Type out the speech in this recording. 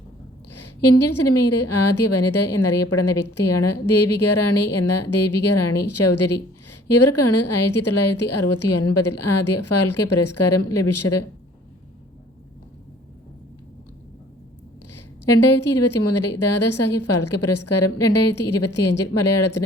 Indian സിനിമയിലെ ആദ്യ വനിത എന്നറിയപ്പെടുന്ന വ്യക്തിയാണ് ദേവിക റാണി എന്ന ദേവിക റാണി ചൗധരി. ഇവർക്കാണ് 1969-ൽ ആദ്യ ഫാൽക്കെ പുരസ്കാരം ലഭിച്ചത്. 2023-ലെ ദാദാസാഹിബ് ഫാൽക്കെ പുരസ്കാരം 2025-ൽ മലയാളത്തിന്.